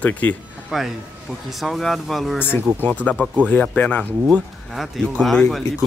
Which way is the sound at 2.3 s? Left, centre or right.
Left.